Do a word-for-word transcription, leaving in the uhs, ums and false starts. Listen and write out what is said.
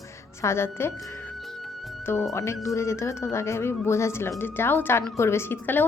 সাজাতে, তো অনেক দূরে যেতে হবে। তো তাকে আমি বোঝাচ্ছিলাম যে যাও চান করবে, শীতকালেও।